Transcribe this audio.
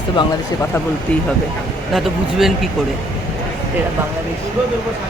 তো বাংলাদেশে কথা বলতেই হবে, না তো বুঝবেন কি করে এরা বাংলাদেশি।